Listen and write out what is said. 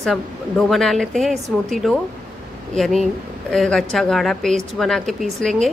सब डो बना लेते हैं, स्मूथी डो, यानी एक अच्छा गाढ़ा पेस्ट बना के पीस लेंगे।